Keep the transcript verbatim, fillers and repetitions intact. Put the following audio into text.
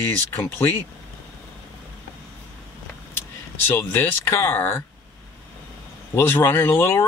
Complete. So this car was running a little